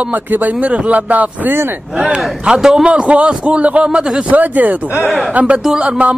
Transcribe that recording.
Makibay mirir la dhaafsiine, hadduu moolku hoos kuu liqoo madaxu soo jeedo amba duul.